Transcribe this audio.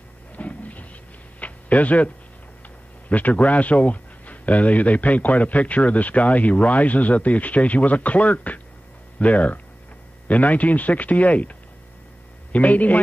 Is it? Mr. Grasso, they paint quite a picture of this guy. He rises at the exchange. He was a clerk there in 1968. He made